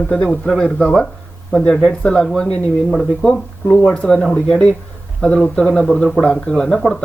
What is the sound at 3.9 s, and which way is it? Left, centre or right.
Speech, left.